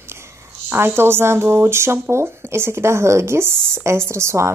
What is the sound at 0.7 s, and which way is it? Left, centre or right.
A woman's voice, right.